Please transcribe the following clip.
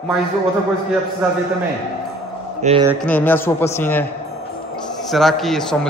Mas outra coisa que ia precisar ver também. É que nem minha sopa assim, né? Será que sua mulher